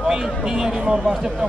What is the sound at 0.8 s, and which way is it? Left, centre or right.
Speech, right.